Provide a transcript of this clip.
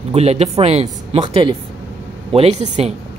تقول له difference، مختلف وليس same.